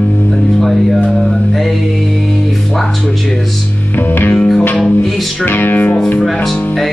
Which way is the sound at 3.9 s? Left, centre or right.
Left.